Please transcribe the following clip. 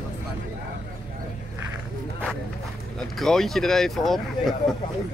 Het kroontje er even op.